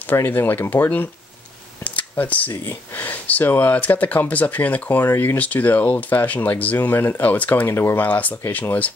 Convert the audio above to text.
For anything like important. Let's see. So it's got the compass up here in the corner. You can just do the old-fashioned like zoom in. And, oh, it's going into where my last location was.